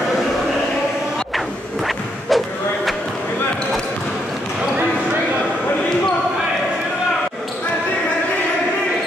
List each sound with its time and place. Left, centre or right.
2.2 s slam: centre